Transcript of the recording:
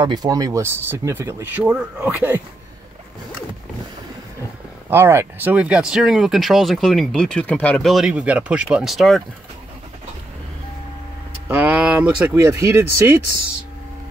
Before me was significantly shorter. Okay. All right, so we've got steering wheel controls, including Bluetooth compatibility. We've got a push button start. Looks like we have heated seats.